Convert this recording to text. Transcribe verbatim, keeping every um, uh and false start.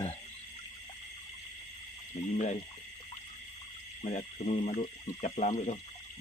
มันยิงไม่ได้ ไม่ได้เอาเครื่องมือมาด้วยจับปลามาด้วยด้วย